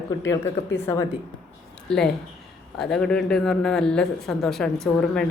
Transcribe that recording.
കുട്ടികൾക്കൊക്കെ പിസ്സ മതി അല്ലേ? അതങ്ങോട്ട് ഉണ്ടെന്ന് പറഞ്ഞാൽ നല്ല സന്തോഷമാണ്. ചോറും വേണ്ട.